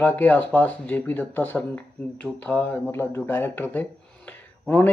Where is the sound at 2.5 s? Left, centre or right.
Centre.